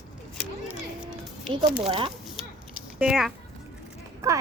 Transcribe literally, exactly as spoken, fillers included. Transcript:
이거 뭐야? 뭐야?